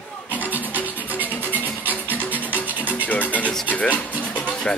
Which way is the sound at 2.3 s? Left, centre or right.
Right.